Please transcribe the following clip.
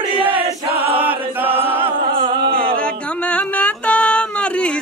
कुड़िये शारदा। तेरे गमै में तां मरी।